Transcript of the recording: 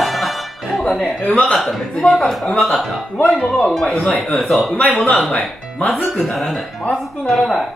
そうだね。うまかった、別に。うまかった。うまかった。うまいものはうまい。うまい。うん、そう。うまいものはうまい。まずくならない。まずくならない。